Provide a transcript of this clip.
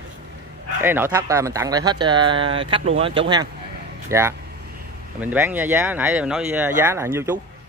Cái nội thất là mình tặng lại hết khách luôn á chú ha. Dạ. Mình bán giá nãy mình nói giá là nhiêu chú?